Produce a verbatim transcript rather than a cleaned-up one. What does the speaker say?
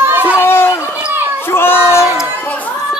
Sure! Sure!